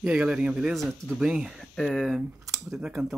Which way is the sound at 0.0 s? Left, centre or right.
Centre.